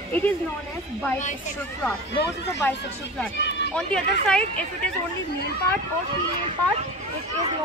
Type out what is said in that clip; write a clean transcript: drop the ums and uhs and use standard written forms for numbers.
It is known as bisexual flower. Rose is a bisexual flower. On the other side, if it is only male part or female part, it is known